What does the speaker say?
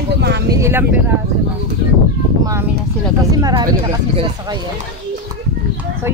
Dumami. Ilang piraso na. Dumami na sila, guys. Kasi marami na kasi sasakay eh. So,